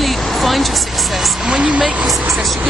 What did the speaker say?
Find your success, and when you make your success, you're